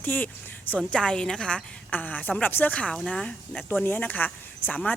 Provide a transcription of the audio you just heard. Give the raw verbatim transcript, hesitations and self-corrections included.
ที่สนใจนะคะสำหรับเสื้อขาวนะตัวนี้นะคะสามารถ